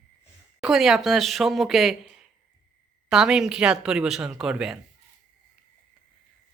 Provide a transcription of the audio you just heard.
এখনই আপনার সম্মুখে তামিম কিরাত পরিবেশন করবেন।